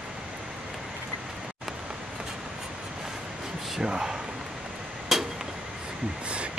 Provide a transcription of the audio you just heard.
よいしょ。